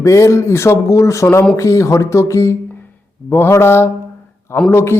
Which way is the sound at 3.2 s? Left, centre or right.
Left.